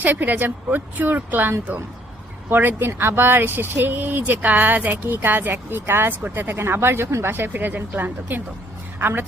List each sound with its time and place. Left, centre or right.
0.0 s a woman's voice: right